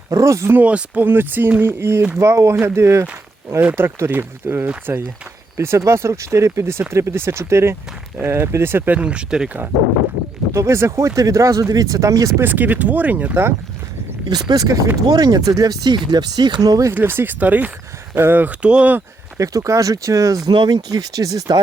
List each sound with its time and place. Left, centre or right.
0.1 s speech: right
0.5 s speech: centre
10.5 s speech: right
12.4 s speech: right
14.3 s speech: right
14.9 s speech: right
16.9 s speech: right
19.4 s speech: right
20.5 s speech: right